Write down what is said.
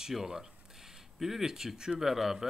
Kiçik olar. Bilirik ki, Q bərabər.